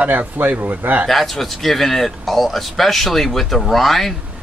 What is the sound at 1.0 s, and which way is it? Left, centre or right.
Speech, centre.